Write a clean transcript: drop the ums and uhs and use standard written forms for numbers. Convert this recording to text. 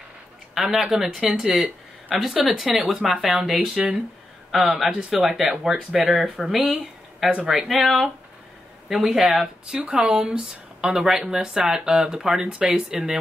I'm not gonna tint it. I'm just gonna tint it with my foundation. I just feel like that works better for me as of right now. Then we have two combs on the right and left side of the parting space, and then